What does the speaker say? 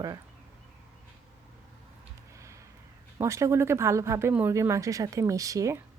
মশলাগুলোকে ভালোভাবে মুরগির মাংসের সাথে মিশিয়ে।